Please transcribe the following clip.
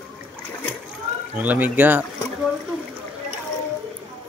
Ang lamiga.